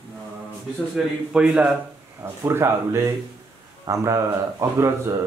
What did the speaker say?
विशेष गरी पहिला पुर्खाहरूले, हाम्रा अग्रज।